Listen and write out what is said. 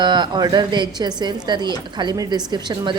Order द्यायची असेल तर खाली मी डिस्क्रिप्शनमध्ये.